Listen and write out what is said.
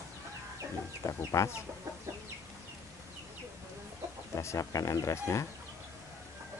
Ini kita kupas. Kita siapkan entresnya.